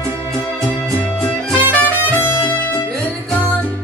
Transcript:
El canto.